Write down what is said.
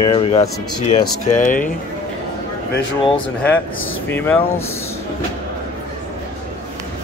Here we got some TSK visuals and hets, females.